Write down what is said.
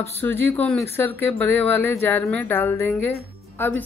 अब सूजी को मिक्सर के बड़े वाले जार में डाल देंगे। अब।